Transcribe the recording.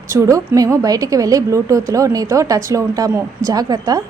చూడు, మేము బయటికి వెళ్ళి బ్లూటూత్లో నీతో టచ్లో ఉంటాము, జాగ్రత్త.